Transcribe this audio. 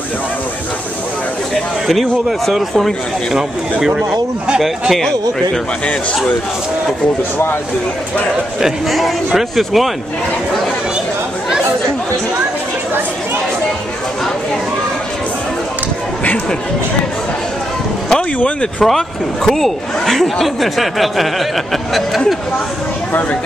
Can you hold that soda for me? And I'll be right back. Holding? That can Oh, okay. Right there. My hand slid before the slide did. Chris just won. Oh, you won the truck? Cool. Perfect.